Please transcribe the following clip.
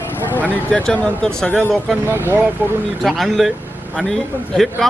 आणि त्याच्यानंतर सगळ्या लोकांना गोळा करून इथं आणलंय आणि हे काम.